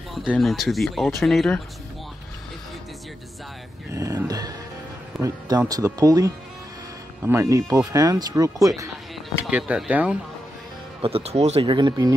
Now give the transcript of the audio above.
Then into the alternator and right down to the pulley. I might need both hands real quick to get that down. But the tools that you're going to be